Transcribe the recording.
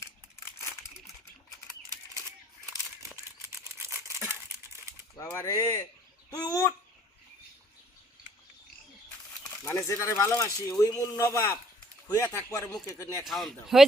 বাবা রে, তুই উঠ। মানে যেটারে ভালোবাসি ওই মুন নবাব হইয়া থাকবো আর মুখে নিয়ে খাওয়ান দাও। হয়ে।